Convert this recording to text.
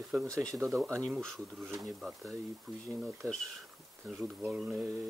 W pewnym sensie dodał animuszu drużynie Bate i później no też ten rzut wolny.